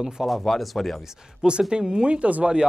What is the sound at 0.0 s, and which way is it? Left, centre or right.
Speech, centre.